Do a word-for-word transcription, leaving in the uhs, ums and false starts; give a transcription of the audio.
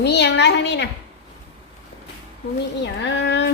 มีอย่างไรทางนี้นะ บ่มีอีหยัง